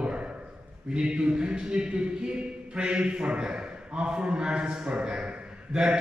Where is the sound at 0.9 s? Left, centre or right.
Right.